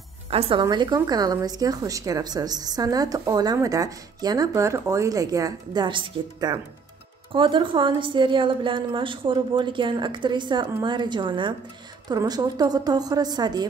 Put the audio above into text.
Assalomu alaykum, kanalimizga xush kelibsiz. San'at olamida yana bir oilaga dars ketdi. Qodirxon seriali bilan mashhur bo'lgan aktrisa Marjona turmush o'rtog'i Tohir Sa'diyev.